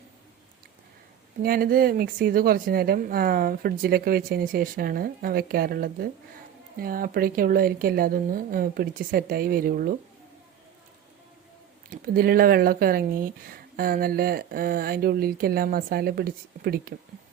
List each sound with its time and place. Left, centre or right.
1.4 s speech: right
11.9 s speech: right